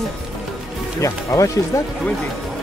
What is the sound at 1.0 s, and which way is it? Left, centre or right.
Speech, left.